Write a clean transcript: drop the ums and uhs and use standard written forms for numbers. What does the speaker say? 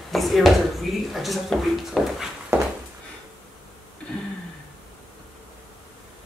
These areas are really, I just have to wait. Sorry.